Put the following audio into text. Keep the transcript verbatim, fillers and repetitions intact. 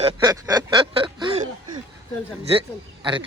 जे अरे.